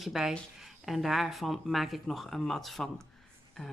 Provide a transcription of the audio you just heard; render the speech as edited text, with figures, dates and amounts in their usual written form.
Bij. En daarvan maak ik nog een mat van.